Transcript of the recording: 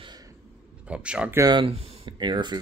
Pump shotgun, AR-15.